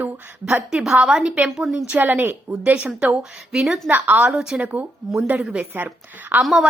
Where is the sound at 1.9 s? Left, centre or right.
Right.